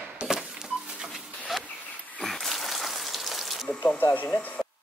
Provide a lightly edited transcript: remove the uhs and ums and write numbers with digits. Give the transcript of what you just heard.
De Plantagenet.